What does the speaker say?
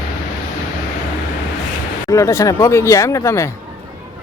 Railway સ્ટેશને પહોંચી ગયા એમ ને તમે?